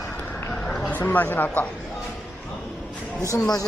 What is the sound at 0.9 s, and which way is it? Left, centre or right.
Speech, left.